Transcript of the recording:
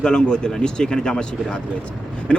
বিকলাঙ্গ হতে পারে, নিশ্চয়ই এখানে জামাত শিবিরের হাত রয়েছে। মানে।